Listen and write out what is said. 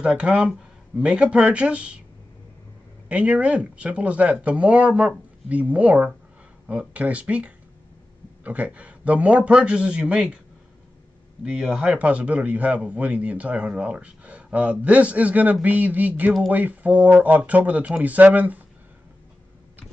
.com, make a purchase, and you're in. Simple as that. The more, can I speak? Okay. The more purchases you make, the higher possibility you have of winning the entire $100. This is going to be the giveaway for October the 27th.